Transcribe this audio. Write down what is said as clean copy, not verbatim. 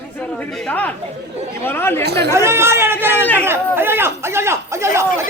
திருமணம் செய்துவிட்டால் இவரால் என்ன ஐயோ, எனக்கு ஐயோ ஐயோ ஐயோ.